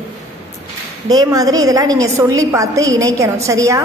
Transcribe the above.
இதே மாதிரி இதெல்லாம் நீங்கள் சொல்லி பார்த்து இணைக்கணும், சரியா?